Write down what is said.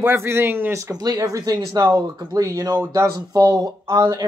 Everything is complete. Everything is now complete. You know, it doesn't fall on.